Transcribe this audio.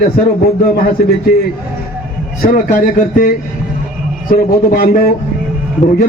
सर्व बौद्ध महासभेचे सर्व कार्यकर्ते, सर्व बौद्ध बांधव, बहुजन.